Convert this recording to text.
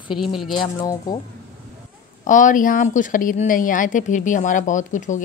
Free मिल गया हम लोगों को। और यहाँ हम कुछ ख़रीदने नहीं आए थे, फिर भी हमारा बहुत कुछ हो गया।